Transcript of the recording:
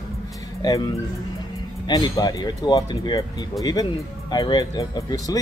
Anybody, or too often hear of people, even I read of Bruce Lee.